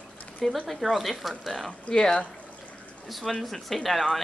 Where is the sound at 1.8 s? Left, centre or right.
Left.